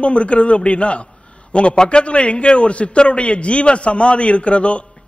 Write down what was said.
இருக்கிறது அப்படின்னா உங்க பக்கத்துல எங்க ஒரு சித்தருடைய ஜீவ சமாதி இருக்கிறதோ,